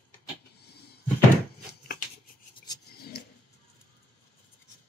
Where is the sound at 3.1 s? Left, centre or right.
Left.